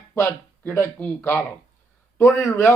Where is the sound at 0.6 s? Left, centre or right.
Left.